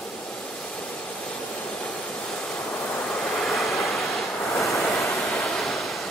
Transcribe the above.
(no speech)